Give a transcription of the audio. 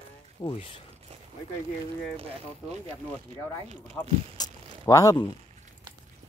Ui. Mấy cây kia mẹ to tướng đẹp luôn thì đeo đánh hâm. Quá hâm.